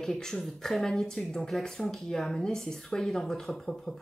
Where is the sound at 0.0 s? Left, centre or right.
Centre.